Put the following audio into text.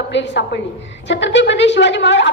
लपलेली सापडली. छत्रपती शिवाजी महाराज.